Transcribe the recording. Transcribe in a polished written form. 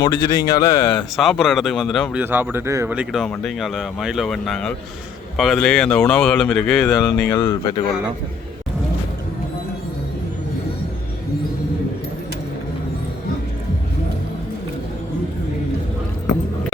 முடிச்சுட்டு இங்கால சாப்பிட்ற இடத்துக்கு வந்துட்டோம். அப்படியே சாப்பிட்டுட்டு வெளிக்கிடுவோம். இங்கால மயில வேணாங்க. பக்கத்துலேயே அந்த உணவுகளும் இருக்குது, இதெல்லாம் நீங்கள் பெற்றுக்கொள்ளலாம்.